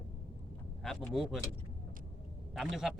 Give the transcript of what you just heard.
หาปลาหมูเพิ่นตำอยู่ครับ